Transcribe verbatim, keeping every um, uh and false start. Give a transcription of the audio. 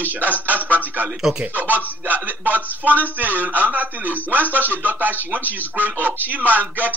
That's that's practically. Okay. So, but but funny thing, another thing is when such a daughter, she when she's growing up, she might get.